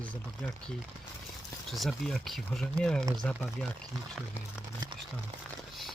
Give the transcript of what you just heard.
Zabawiaki, czy zabijaki, może nie, ale zabawiaki, czyli jakieś tam.